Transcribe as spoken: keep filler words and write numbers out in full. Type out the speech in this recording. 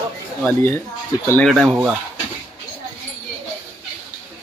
वाली है, जब चलने का टाइम होगा।